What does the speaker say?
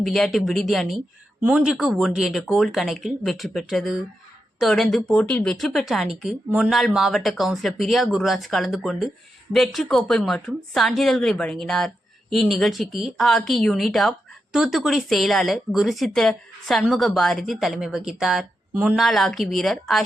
விளையாட்டு விடுதி அணி 3-1 என்ற கோல் கணக்கில் வெற்றி பெற்றது. தொடர்ந்து போட்டியில் வெற்றி பெற்ற அணிக்கு முன்னாள் மாவட்ட கவுன்சிலர் பிரியா குருராஜ் கலந்து கொண்டு வெற்றி கோப்பை மற்றும் சான்றிதழ்களை வழங்கினார். இந்நிகழ்ச்சிக்கு hockey unit of Thoothukudi செயலாளர் குருசித்திர சண்முக பாரதி தலைமை வகித்தார். முன்னாள் ஹாக்கி வீரர்.